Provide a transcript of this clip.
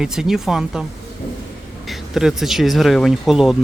Ціні фанта. 36 гривень холодна.